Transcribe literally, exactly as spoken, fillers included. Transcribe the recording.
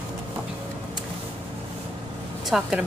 Talking